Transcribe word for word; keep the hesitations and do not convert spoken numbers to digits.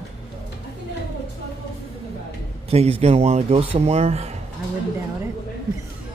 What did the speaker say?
Think he's gonna wanna go somewhere? I wouldn't doubt it.